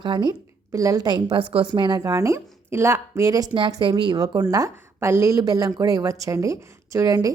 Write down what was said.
కానీ పిల్లల టైంపాస్ కోసమైనా కానీ ఇలా వేరే స్నాక్స్ ఏమీ ఇవ్వకుండా పల్లీలు బెల్లం కూడా ఇవ్వచ్చండి. చూడండి.